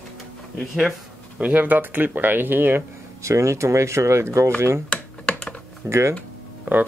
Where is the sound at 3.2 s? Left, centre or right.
Right.